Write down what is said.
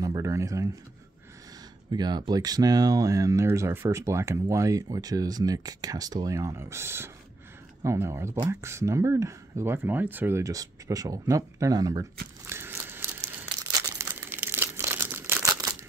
Numbered or anything. We got Blake Snell, and there's our first black and white, which is Nick Castellanos. I don't know, are the blacks numbered? Are the black and whites, or are they just special? Nope, they're not numbered.